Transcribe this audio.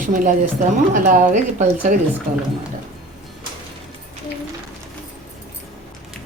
ఎలా చేస్తామో అలాగే పలుచగా చేసుకోవాలన్నమాట.